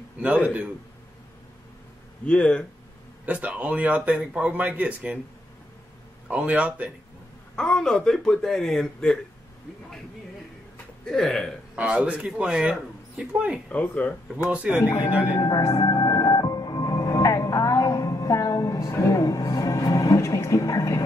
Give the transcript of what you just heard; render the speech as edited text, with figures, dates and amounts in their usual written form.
Another dude. Yeah. That's the only authentic part we might get, Skinny. Only authentic. I don't know if they put that in there. We might be in here. Yeah. All right, let's keep playing. Keep playing. Okay. If we don't see that nigga, he not in. And I found you, which makes me perfect.